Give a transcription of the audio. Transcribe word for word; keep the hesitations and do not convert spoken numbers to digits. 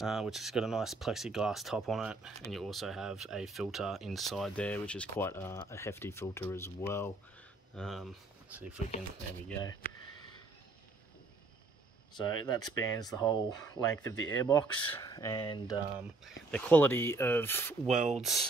Uh, which has got a nice plexiglass top on it, and you also have a filter inside there, which is quite a, a hefty filter as well. Um, see if we can, there we go. So that spans the whole length of the airbox, and um, the quality of welds.